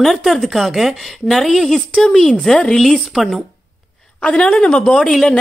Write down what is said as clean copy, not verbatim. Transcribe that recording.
உணர்த்துறதுக்காக நிறைய ஹிஸ்டமீன்ஸை ரிலீஸ் பண்ணும். அதனால நம்ம பாடியில்